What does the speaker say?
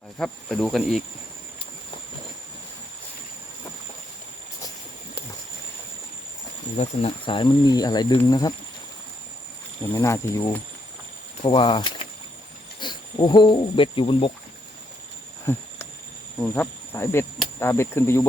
ไปครับไปดูกันอีก ลักษณะสายมันมีอะไรดึงนะครับ แต่ไม่น่าจะอยู่ เพราะว่า โอ้โหเบ็ดอยู่บนบก นู่นครับ สายเบ็ดตาเบ็ดขึ้นไปอยู่บน